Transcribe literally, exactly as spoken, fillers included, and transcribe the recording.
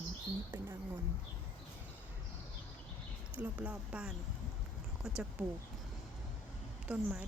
อันนี้เป็นองุ่น รอบๆบ้าน เราก็จะปลูก ต้นไม้